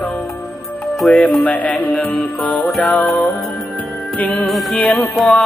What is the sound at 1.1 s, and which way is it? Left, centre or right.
Music, left.